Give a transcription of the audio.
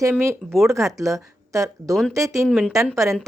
इथे मी बोट घातलं तर 2 ते 3 मिनिटांपर्यंत.